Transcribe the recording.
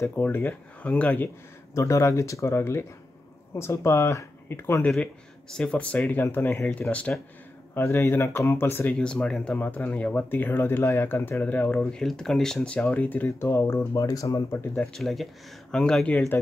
ಕೋಲ್ಡ್ಗೆ. ಹಾಗಾಗಿ ದೊಡ್ಡವರಾಗಲಿ ಚಿಕ್ಕವರಾಗಲಿ ಒಂದು ಸ್ವಲ್ಪ ಇಟ್ಕೊಂಡಿರಿ ಸೇಫರ್ ಸೈಡ್ಗೆ ಅಂತಲೇ ಹೇಳ್ತೀನಿ ಅಷ್ಟೇ. ಆದರೆ ಇದನ್ನು ಕಂಪಲ್ಸರಿ ಯೂಸ್ ಮಾಡಿ ಅಂತ ಮಾತ್ರ ನಾನು ಯಾವತ್ತಿಗೆ ಹೇಳೋದಿಲ್ಲ. ಯಾಕಂತ ಹೇಳಿದ್ರೆ ಅವ್ರವ್ರ ಹೆಲ್ತ್ ಕಂಡೀಷನ್ಸ್ ಯಾವ ರೀತಿ ಇರುತ್ತೋ ಅವ್ರವ್ರ ಬಾಡಿಗೆ ಸಂಬಂಧಪಟ್ಟಿದ್ದು ಆ್ಯಕ್ಚುಲಾಗಿ, ಹಾಗಾಗಿ ಹೇಳ್ತಾ.